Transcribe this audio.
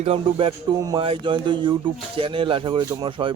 Welcome to back to my Jayanta YouTube channel. আশা করি তোমরা সবাই।